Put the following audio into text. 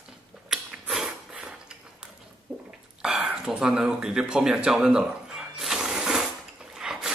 总算能够给这泡面降温的了。